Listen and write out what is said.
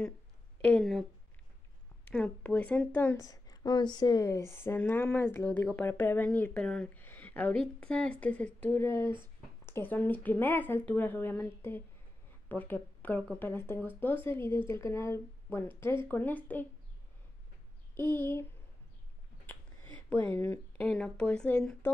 Bueno, pues entonces, nada más lo digo para prevenir, pero ahorita a estas alturas, que son mis primeras alturas obviamente, porque creo que apenas tengo 12 videos del canal, bueno, 3 con este. Y bueno, pues entonces.